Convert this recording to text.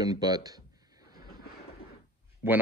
But when